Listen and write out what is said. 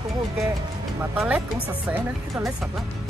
Cũng ok, mà toilet cũng sạch sẽ nữa, cái toilet sạch lắm.